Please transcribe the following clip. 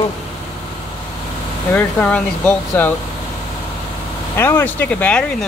And we're just gonna run these bolts out. And I'm gonna stick a battery in